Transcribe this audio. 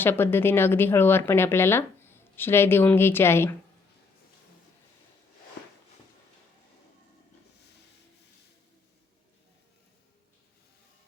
अशा पद्धतीने अगदी हळूवारपणे आपल्याला शिलाई देऊन घ्यायची आहे.